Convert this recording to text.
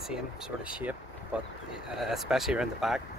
Same sort of shape, but especially around the back.